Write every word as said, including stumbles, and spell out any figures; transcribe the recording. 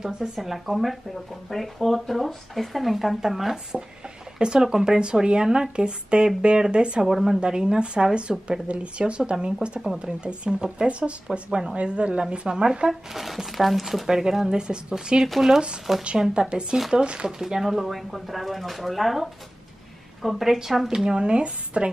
Entonces en la Comer, pero compré otros. Este me encanta más. Esto lo compré en Soriana, que es té verde, sabor mandarina, sabe súper delicioso. También cuesta como treinta y cinco pesos. Pues bueno, es de la misma marca. Están súper grandes estos círculos, ochenta pesitos, porque ya no lo he encontrado en otro lado. Compré champiñones, treinta.